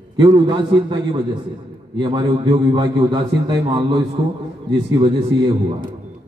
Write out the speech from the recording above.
केवल उदासीनता की वजह से, ये हमारे उद्योग विभाग की उदासीनता ही मान लो इसको, जिसकी वजह से ये हुआ।